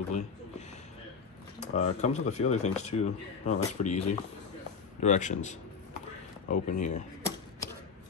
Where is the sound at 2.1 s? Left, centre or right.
Left.